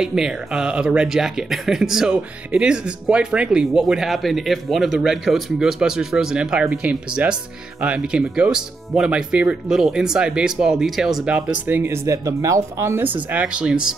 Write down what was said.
Nightmare of a red jacket. And so it is, quite frankly, what would happen if one of the Redcoats from Ghostbusters Frozen Empire became possessed and became a ghost. One of my favorite little inside baseball details about this thing is that the mouth on this is actually